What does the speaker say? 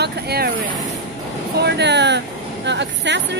Area. For the accessory.